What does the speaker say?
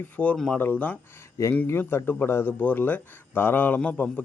4 model தான். எங்கேயும் தட்டுப்படாது போரில். தாராளமாக பம்பு.